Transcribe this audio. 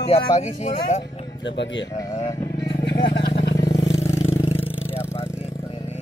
Tiap pagi sih kita. Tiap pagi ya? Tiap pagi keliling.